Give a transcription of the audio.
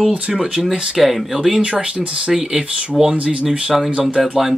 Too much in this game. It'll be interesting to see if Swansea's new signings on deadline